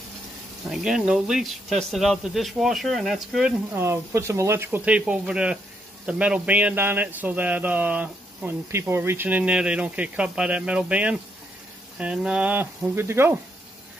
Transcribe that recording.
Again, no leaks. Tested out the dishwasher, and that's good. Put some electrical tape over the metal band on it so that when people are reaching in there, they don't get cut by that metal band. And we're good to go.